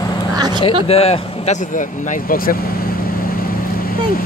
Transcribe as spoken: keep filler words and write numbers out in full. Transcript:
Eh, the, that's the nice box. Thank